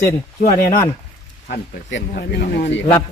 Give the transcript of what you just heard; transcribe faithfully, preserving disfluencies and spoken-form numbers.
ซ็นต์ชัวร์แน่นอน พันเปอร์เซ็นต์ครับพี่น้อง เอฟ ซี รับ